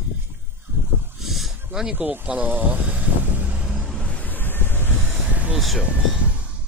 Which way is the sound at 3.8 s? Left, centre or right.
Centre.